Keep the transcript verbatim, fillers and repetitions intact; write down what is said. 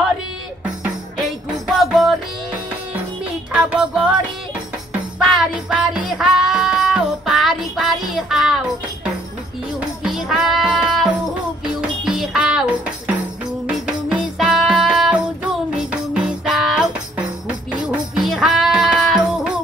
এইটো বগৰী মিঠা বগৰী, পাৰি পাৰি খাওঁ, পাৰি পাৰি খাওঁ, হুপি হুপি খাওঁ, হুপি হুপি খাওঁ, জুমি জুমি চাওঁ, জুমি জুমি চাওঁ, হুপি হুপি খাওঁ।